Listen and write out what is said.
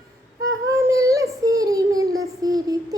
ஆஹா மெல்ல சிரி மெல்ல சிரி.